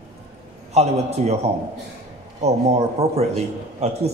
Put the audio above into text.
Hollywood to your home, or more appropriately, a